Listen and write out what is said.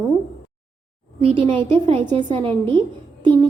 వీటిని అయితే ఫ్రై చేశానండి. దీన్ని.